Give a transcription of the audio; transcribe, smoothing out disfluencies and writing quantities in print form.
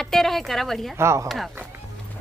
आते रहे करा बढ़िया। हाँ, हाँ। हाँ।